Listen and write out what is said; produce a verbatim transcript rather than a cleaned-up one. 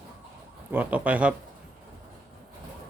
งวดต่อไปครับ